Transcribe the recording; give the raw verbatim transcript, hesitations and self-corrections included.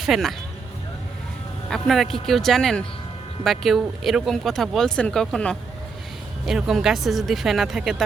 ফেনা। আপনারা কি কেউ জানেন বা কেউ এরকম কথা বলছেন কখনো? এরকম গাছে যদি ফেনা থাকে?